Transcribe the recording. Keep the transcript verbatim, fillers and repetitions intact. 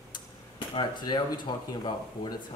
Alright, today I'll be talking about Bordetella.